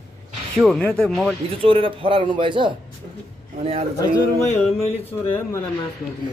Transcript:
के हो मेरो त मोबाइल हिजो चोरेर फरार हुनुभएछ। अनि आज चाहिँ हजुर मैले चोरेर, मलाई माफ गरिदिनु।